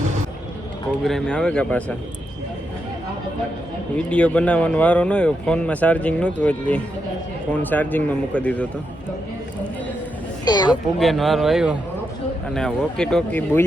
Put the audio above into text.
પ્રોગ્રામે આવે ગયા પાછા. વિડીયો બનાવવાનો વારો ન આવ્યો, ફોનમાં ચાર્જિંગ નહોતું એટલે ફોન ચાર્જિંગમાં મૂકી દીધો હતો. આ પુગેનો વારો આવ્યો અને આ વોકી ટોકી.